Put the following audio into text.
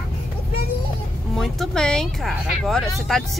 Muito bem, cara. Agora você tá de